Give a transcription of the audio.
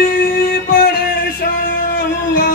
परेशान हुआ।